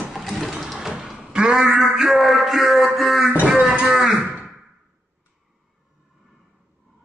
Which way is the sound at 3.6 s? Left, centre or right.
Right.